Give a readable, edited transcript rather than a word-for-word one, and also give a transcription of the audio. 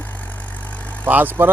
Phosphorus.